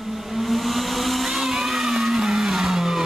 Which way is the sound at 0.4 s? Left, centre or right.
Centre.